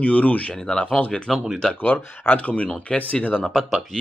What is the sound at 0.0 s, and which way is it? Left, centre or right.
Speech, left.